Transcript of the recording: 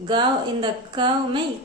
Gav in the curve mein.